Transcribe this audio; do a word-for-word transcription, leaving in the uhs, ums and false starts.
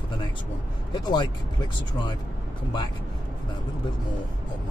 For the next one. Hit the like, click subscribe, come back for that little bit more of my.